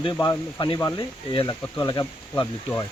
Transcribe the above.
পানি বাড়লে এই এলাকা প্লাবিত হয়।